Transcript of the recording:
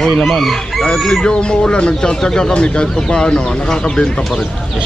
Okay naman. Kahit medyo umuulan, nagtsatsaga kami kahit pa paano, nakakabenta pa rin.